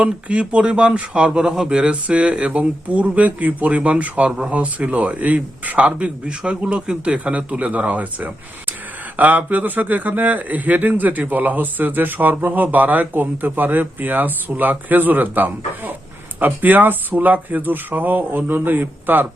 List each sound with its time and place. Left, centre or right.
0.0 s a man's voice: right
1.5 s a man's voice: centre; by 19.3 s right